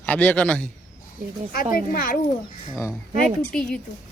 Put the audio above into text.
આ બે કા નહીં? આ તો એક મારું હો. હા. આ તૂટી ગયું તું.